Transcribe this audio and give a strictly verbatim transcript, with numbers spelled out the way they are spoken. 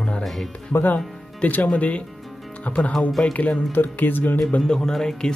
होणार आहेत. बघा, त्याच्यामध्ये आपण हा उपाय केल्यानंतर केस गळणे बंद होणार आहे, केस.